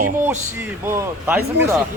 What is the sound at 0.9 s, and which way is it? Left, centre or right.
Speech, centre.